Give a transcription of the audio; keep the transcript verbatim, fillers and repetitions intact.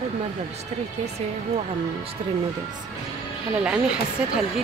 مرة بشتري الكاسة هو عم يشتري النودلز. هلا لأني حسيت هالفيديو.